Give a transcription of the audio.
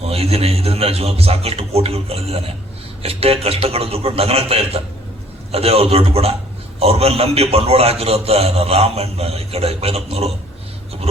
ಇದ್ದೀನಿ. ಇದರಿಂದ ಜೀವನ ಸಾಕಷ್ಟು ಕೋಟಿಗಳು ಕಳೆದಿದ್ದಾನೆ. ಎಷ್ಟೇ ಕಷ್ಟಗಳಿದ್ರು ಕೂಡ ನಗನಗ್ತಾ ಇರ್ತಾನೆ. ಅದೇ ಅವ್ರ ದೊಡ್ಡ ಗುಣ. ಅವ್ರ ಮೇಲೆ ನಂಬಿ ಬಂಡವಾಳ ಹಾಕಿರೋಂಥ ರಾಮ್ ಅಂಡ್ ಈ ಕಡೆ ಭೈರಪ್ಪನವರು ಇಬ್ಬರು.